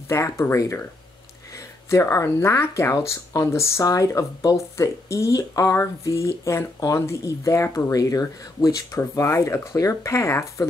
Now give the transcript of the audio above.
Evaporator. There are knockouts on the side of both the ERV and on the evaporator, which provide a clear path for